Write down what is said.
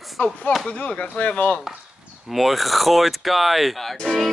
Oh fuck, wat doe ik? Hij gleed mijn hand. Mooi gegooid, Kai.